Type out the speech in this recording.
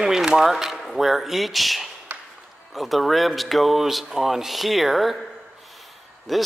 We mark where each of the ribs goes on here. This